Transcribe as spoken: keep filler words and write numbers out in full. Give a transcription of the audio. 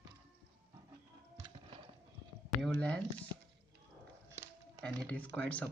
New lens, and it is quite.